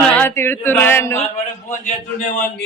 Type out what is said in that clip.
తిడుతుర్రు నన్ను. ఫోన్ చేస్తుండేమో.